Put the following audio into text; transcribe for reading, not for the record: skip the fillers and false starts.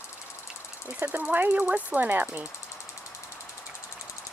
He said, then why are you whistling at me?